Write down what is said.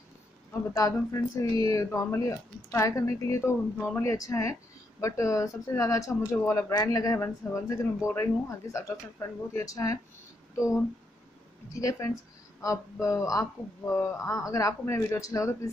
और बता दूँ फ्रेंड्स, ये नॉर्मली ट्राई करने के लिए तो नॉर्मली अच्छा है, बट सबसे ज़्यादा अच्छा मुझे वो वाला ब्रांड लगा है। वन सेकेंड मैं बोल रही हूँ, Huggies ultra soft friend बहुत ही अच्छा है। तो ठीक है फ्रेंड्स, अब आपको अगर आपको मेरा वीडियो अच्छा लगा तो प्लीज़।